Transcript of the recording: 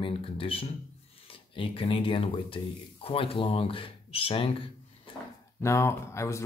Mint condition, a Canadian with a quite long shank. Now, I was